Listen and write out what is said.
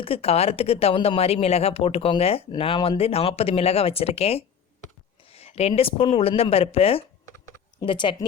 காரத்துக்கு தகுந்த மாதிரி மிளகாய் போட்டுக்கோங்க. நான் வந்து 40 மிளகாய் வச்சுருக்கேன். 2 ஸ்பூன் உளுந்தம்பருப்பு. இந்த சட்னி.